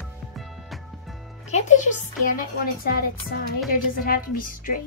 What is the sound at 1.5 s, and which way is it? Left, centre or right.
Speech, left.